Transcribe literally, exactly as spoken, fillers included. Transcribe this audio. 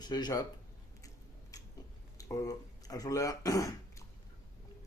সেই স্বাদ। আসলে।